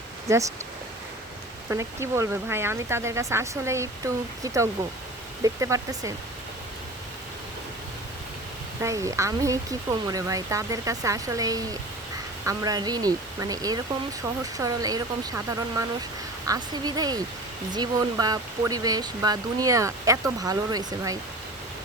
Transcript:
Just মানে কি বলবে ভাই, আমি তাদের কাছে আসলে একটু কৃতজ্ঞ। দেখতে পারতেছেন ভাই, আমি কি কমরে ভাই, তাদের কাছে আসলেই আমরা ঋণী। মানে এরকম সহজ সরল, এরকম সাধারণ মানুষ আছে বিধেই জীবন বা পরিবেশ বা দুনিয়া এত ভালো রয়েছে ভাই।